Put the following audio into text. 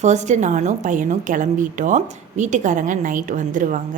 First நானும் பையனும் கிளம்பிட்டோம். வீட்டுக்காரங்க நைட் வந்துடுவாங்க.